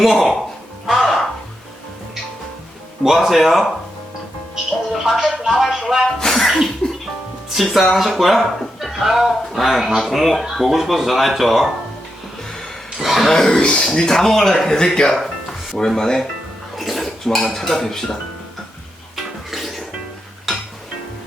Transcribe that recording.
고모. 뭐 하세요? 밖에서 나와 있어. 식사하셨고요? 아, 고모 보고 싶어서 전화했죠. 아유, 니 다 먹어라 개새끼야. 오랜만에 조만간 찾아뵙시다.